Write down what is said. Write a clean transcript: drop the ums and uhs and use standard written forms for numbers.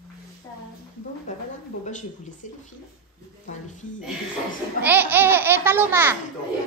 Bon, bah voilà. Bon, bah je vais vous laisser les filles. Enfin, les filles. Ê, ê, ê, Paloma.